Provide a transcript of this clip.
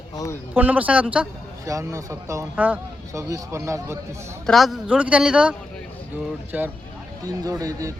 हो. Phone number सांगा तुमचा. 9657 265032. तर आज जोड किती आणली दादा? जोड चार, तीन जोड आहे ते.